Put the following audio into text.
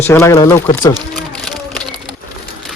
उशीर लागला, लवकर चल.